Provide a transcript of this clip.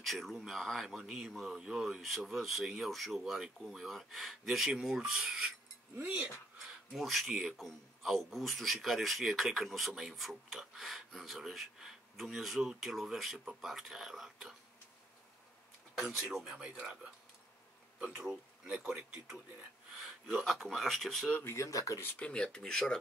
Ce lumea, hai mă, nimă, eu să văd, să iau și eu oarecum, eu oare. Deși mulți, mulți știe cum au gustul și care știe, cred că nu se mai înfruptă. Înțelegi? Dumnezeu te lovește pe partea aia altă. Când ți lumea mai dragă? Pentru necorectitudine. Eu acum aștept să vedem dacă Rispemia Timișoara.